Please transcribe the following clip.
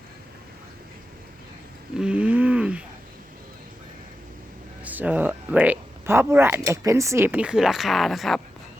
So very popular and expensive. นี่คือราคานะครับ